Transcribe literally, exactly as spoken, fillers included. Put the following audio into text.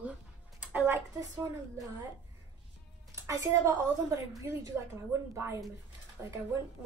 I like this one a lot. I say that about all of them, but I really do like them. I wouldn't buy them if, like, I wouldn't.